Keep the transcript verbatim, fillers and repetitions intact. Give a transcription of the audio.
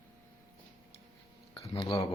Kanala abone.